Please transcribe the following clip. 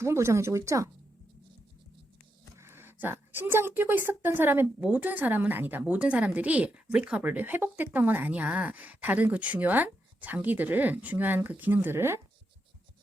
부분 부정해주고 있죠? 자, 심장이 뛰고 있었던 사람의 모든 사람은 아니다. 모든 사람들이 recovered, 회복됐던 건 아니야. 다른 그 중요한 장기들을, 중요한 그 기능들을.